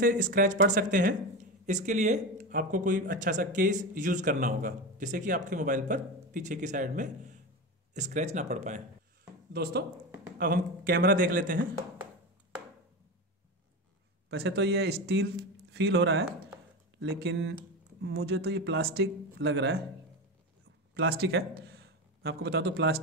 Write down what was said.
से स्क्रैच पड़ सकते हैं, इसके लिए आपको कोई अच्छा सा केस यूज़ करना होगा जिससे कि आपके मोबाइल पर पीछे की साइड में स्क्रैच ना पड़ पाए। दोस्तों अब हम कैमरा देख लेते हैं। वैसे तो ये स्टील फील हो रहा है, लेकिन मुझे तो ये प्लास्टिक लग रहा है, प्लास्टिक है। मैं आपको बता दूं प्लास्टिक।